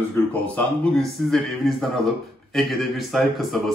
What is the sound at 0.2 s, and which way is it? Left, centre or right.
Speech, centre.